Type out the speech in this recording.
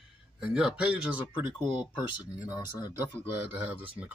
And yeah, Paige is a pretty cool person, you know what I'm saying? Definitely glad to have this in the